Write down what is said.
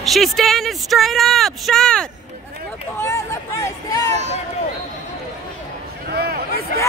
She's standing straight up. Shot. Look for it. Look for it. It's there. It's there.